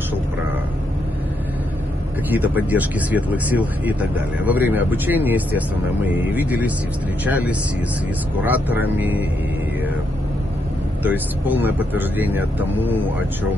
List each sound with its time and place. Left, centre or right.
2.3 s speech: centre
11.1 s speech: centre